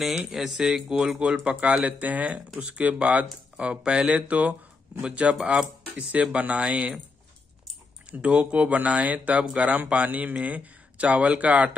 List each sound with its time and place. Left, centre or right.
0.3 s speech: centre; by 7.0 s right
8.1 s speech: centre